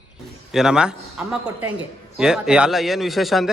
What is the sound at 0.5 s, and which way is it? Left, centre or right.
A man's voice, centre.